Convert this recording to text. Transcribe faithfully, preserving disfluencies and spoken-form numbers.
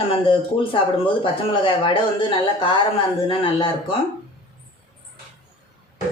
நம்ம அந்த கூழ் சாப்பிடும்போது பச்சை மிளகாய் வடை வந்து நல்லா காரமாக இருந்ததுன்னா நல்லாயிருக்கும்.